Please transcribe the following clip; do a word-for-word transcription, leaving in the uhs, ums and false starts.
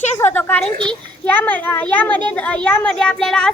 विशेष होतो, कारण की या यामध्ये यामध्ये आपल्याला.